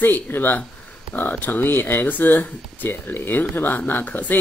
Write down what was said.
是吧？乘以 x 减0是吧？那可 c。